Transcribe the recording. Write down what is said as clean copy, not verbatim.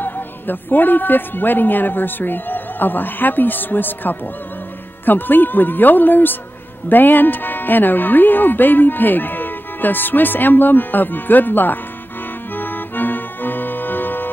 The 45th wedding anniversary of a happy Swiss couple, complete with yodelers, band, and a real baby pig, the Swiss emblem of good luck.